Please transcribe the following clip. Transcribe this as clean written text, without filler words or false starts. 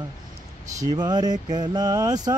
Shivare कलासा।